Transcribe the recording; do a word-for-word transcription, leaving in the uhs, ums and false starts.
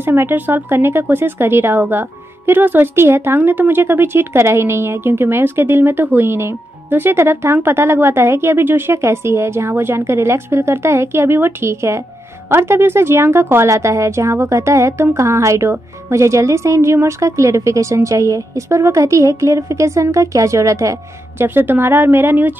से matter solve करने का कोशिश कर ही रहा होगा। फिर वो सोचती है, थांग ने तो मुझे कभी चीट करा ही नहीं है, क्योंकि मैं उसके दिल में तो हुई ही नहीं। दूसरी तरफ थांग पता लगवाता है कि अभी जोशिया कैसी है, जहां वो जानकर रिलैक्स फील करता है कि अभी वो ठीक है। और तभी उसे जियांग का कॉल आता है, जहां वो कहता है, तुम कहाँ हाइड हो, मुझे जल्दी से इन र्यूमर्स का क्लियरिफिकेशन चाहिए। इस पर वो कहती है, क्लियरिफिकेशन का क्या जरूरत है, जब से तुम्हारा और मेरा न्यूज।